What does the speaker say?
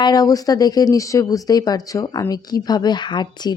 পায়ের অবস্থা দেখে নিশ্চয়ই বুঝতেই পারছো আমি কিভাবে হাঁটছি।